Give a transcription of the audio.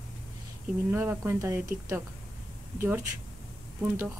Y mi nueva cuenta de TikTok, george.jr.